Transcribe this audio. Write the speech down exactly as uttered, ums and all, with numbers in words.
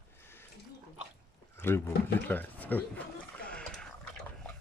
Рыбу выбирает.